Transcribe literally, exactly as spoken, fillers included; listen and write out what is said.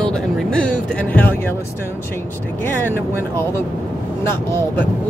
And removed, and how Yellowstone changed again when all the, not all, but